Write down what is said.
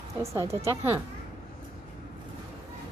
Kéo sợi cho chắc ha.